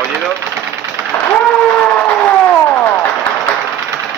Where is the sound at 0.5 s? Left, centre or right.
Right.